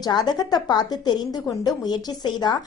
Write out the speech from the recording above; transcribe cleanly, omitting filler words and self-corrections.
ஜாதகத்தை பார்த்து தெரிந்து கொண்டு முயற்சி செய்தா.